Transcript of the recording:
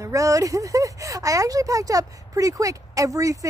The road. I actually packed up pretty quick everything.